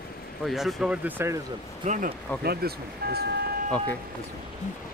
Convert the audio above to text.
Oh yeah. You should cover this side as well. No, no, okay. Not this one. This one. Okay. This one.